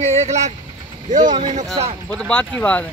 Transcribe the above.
1 लाख दो हमें नुकसान। वो तो बात की बात है।